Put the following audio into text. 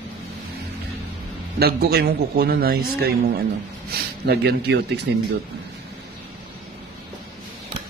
Dagko kay mong kuko no, nice kay mong ano. Lagyan cutex nindot.